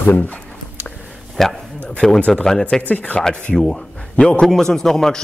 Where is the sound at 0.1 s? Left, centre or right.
Left.